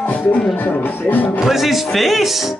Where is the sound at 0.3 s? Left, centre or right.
Left.